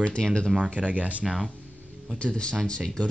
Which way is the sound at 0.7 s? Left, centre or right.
Right.